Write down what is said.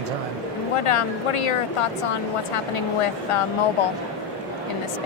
Time. What are your thoughts on what's happening with mobile in this space?